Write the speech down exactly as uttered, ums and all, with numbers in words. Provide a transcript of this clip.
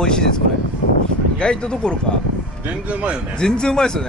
美味しいです、これ。意外とどころか全然うまいよね。全然うまいですよね。